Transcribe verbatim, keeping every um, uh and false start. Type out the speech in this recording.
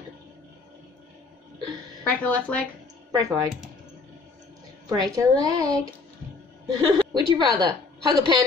Break a left leg. Break a leg. Break a leg. Would you rather hug a panda?